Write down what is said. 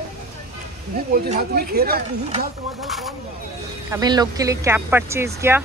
अब इन लोग के लिए कैप परचेज किया।